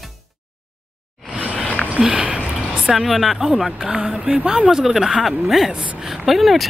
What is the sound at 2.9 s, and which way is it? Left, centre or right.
Speech, centre.